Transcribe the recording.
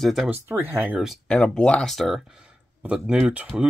That was 3 hangers and a blaster with a new